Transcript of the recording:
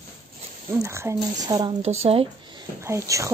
Хайнай сарандозай. Хай.